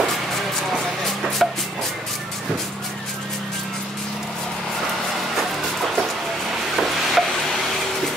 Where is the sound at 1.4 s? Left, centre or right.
Centre.